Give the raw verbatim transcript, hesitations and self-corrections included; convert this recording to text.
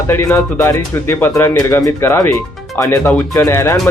तातडीनं सुधारित शुद्धीपत्रक निर्गमित करावे, अन्यथा उच्च न्यायालयांमध्ये.